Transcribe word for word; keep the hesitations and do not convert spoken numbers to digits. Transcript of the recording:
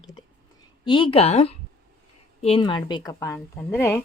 ಈಗ ಏನು ಮಾಡಬೇಕಪ್ಪ ಅಂತಂದರೆ.